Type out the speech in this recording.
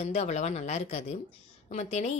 வந்து அவ்வளோவா நல்லா இருக்காது. நம்ம திணை.